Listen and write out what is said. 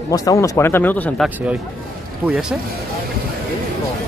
Hemos estado unos 40 minutos en taxi hoy. ¿Tú y ese?